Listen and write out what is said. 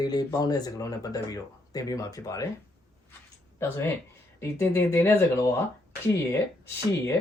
လေးပေါင်းတဲ့စကားလုံးနဲ့ပတ်သက်ပြီးတော့သင်ပေးမှာဖြစ်ပါတယ်ဒါဆိုရင်ဒီတင်တင်တင်တဲ့စကားလုံးက he ရယ် she ရယ်။